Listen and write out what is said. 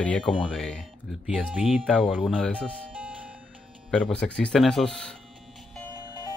Sería como de el PS Vita o alguna de esas. Pero pues existen esos.